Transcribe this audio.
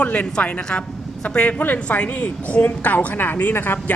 พ่นเลนไฟนะครับ สเปรย์พ่นเลนไฟนี่โคมเก่าขนาดนี้นะครับ